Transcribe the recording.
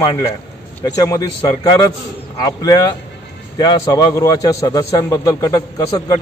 मांडल्या त्याच्यामध्ये सरकारच आपल्या त्या सभागृहाच्या सदस्यांबद्दल कसं कट.